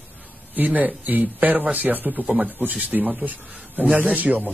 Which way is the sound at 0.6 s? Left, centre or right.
Right.